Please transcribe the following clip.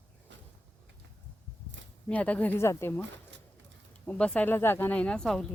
मी आता घरी जाते. मग मग बसायला जागा नाही ना सावली.